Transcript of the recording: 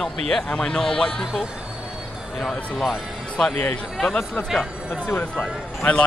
Not be it. Am I not a white people? You know, it's a lie. I'm slightly Asian. But let's go. Let's see what it's like. I lied.